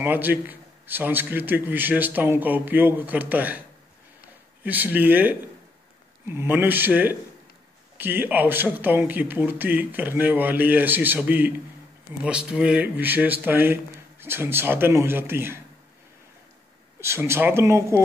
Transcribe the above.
सामाजिक, सांस्कृतिक विशेषताओं का उपयोग करता है। इसलिए मनुष्य की आवश्यकताओं की पूर्ति करने वाली ऐसी सभी वस्तुएं, विशेषताएं संसाधन हो जाती हैं। संसाधनों को।